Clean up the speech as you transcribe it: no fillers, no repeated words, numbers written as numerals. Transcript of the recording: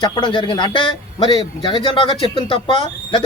చెప్పడం జరిగింది. అంటే మరి జగజ్జీవనరావు గారు చెప్పింది తప్ప, లేకపోతే